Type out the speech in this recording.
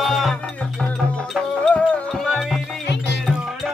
அம்மா வீதியில் தேரோடும்.